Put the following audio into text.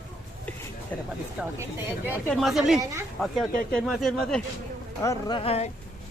Kita dapat diskaun. Okey, terima kasih beli. Okey, terima kasih, terima kasih. Alright.